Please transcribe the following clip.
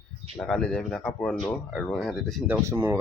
কালি যাই পেলাই কাপোৰ আনিলোঁ আৰু সিহঁতে এতিয়া চিন্তা কৰিছে মোৰ।